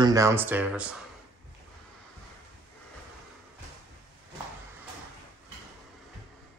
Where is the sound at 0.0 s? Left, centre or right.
Centre.